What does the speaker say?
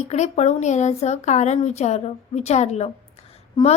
इकडे पळून येण्याचं कारण विचारलं. मग.